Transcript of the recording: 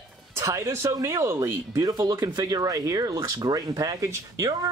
Titus O'Neil Elite. Beautiful looking figure right here. It looks great in package. You don't